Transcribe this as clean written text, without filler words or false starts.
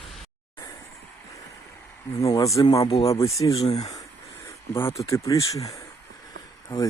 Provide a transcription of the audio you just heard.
Минула зима була безсніжною, багато тепліше, але